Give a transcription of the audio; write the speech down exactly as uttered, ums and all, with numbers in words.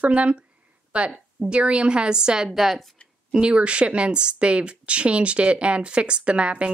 From them, but Darium has said that newer shipments, they've changed it and fixed the mapping.